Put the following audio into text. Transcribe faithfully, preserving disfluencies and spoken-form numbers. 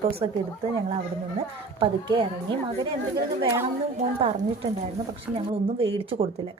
ഫോട്ടോസൊക്കെ എടുത്ത് ഞങ്ങൾ അവിടെ നിന്ന് പതുക്കെ ഇറങ്ങി. മകന് എന്തെങ്കിലുമൊക്കെ വേണമെന്ന് മോൻ പറഞ്ഞിട്ടുണ്ടായിരുന്നു. പക്ഷെ ഞങ്ങളൊന്നും മേടിച്ചു കൊടുത്തില്ല.